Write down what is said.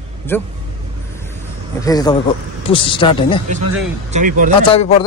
जाउँ। फेरि तपाईँको पुस स्टार्ट होइन। यसमा चाहिँ चाबी पर्दैन। चाबी पर्दैन।